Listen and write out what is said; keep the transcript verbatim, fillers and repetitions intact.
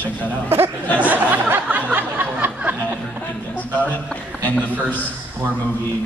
Check that out because I really like horror and I had heard good things about it. And the first horror movie.